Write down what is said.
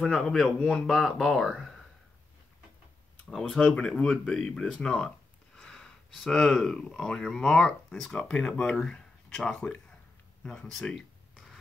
Not going to be a one bite bar. I was hoping it would be, but it's not. So, on your mark, it's got peanut butter, chocolate, I can see.